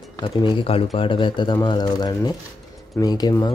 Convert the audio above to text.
අපි මේකේ කළු පාට පැත්ත තමයි අලවගන්නේ. මේකෙන් මං